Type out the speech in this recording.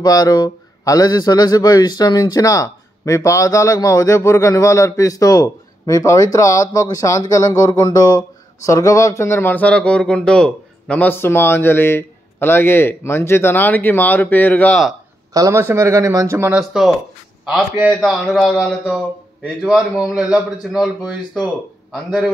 చూపారు. అలసి సొలసిపోయి విశ్రమించిన మీ పాదాలకు మా ఉదయపూర్వక నివాళులర్పిస్తూ మీ పవిత్ర ఆత్మకు శాంతి కలం కోరుకుంటూ స్వర్గబాబు చంద్ర మనసారా కోరుకుంటూ నమస్సుమాంజలి. అలాగే మంచితనానికి మారు పేరుగా కలమషమెరగని మంచి మనసుతో ఆప్యాయత అనురాగాలతో యజమాని మోములో ఎల్లప్పుడూ చిన్నవాళ్ళు పోయిస్తూ అందరి.